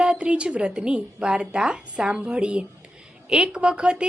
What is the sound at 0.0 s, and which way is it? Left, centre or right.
A woman's voice, centre.